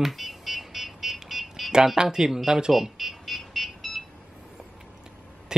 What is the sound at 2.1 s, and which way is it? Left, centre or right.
Speech, centre.